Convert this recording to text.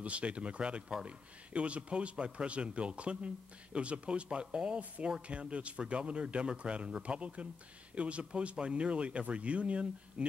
The state Democratic Party. It was opposed by President Bill Clinton. It was opposed by all four candidates for governor, Democrat and Republican. It was opposed by nearly every union.